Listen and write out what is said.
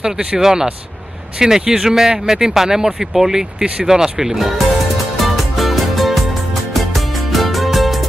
Της Σιδώνας. Συνεχίζουμε με την πανέμορφη πόλη της Σιδώνας, φίλοι μου.